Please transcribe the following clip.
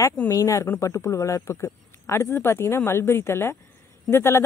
மெயினாக இருக்கணும் பட்டுப்புழு வளர்ப்புக்கு. அடுத்தது பார்த்தீங்கன்னா மல்பெரி தழை. இந்த தழை.